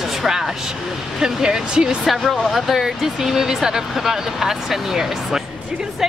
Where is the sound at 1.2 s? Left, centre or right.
Centre.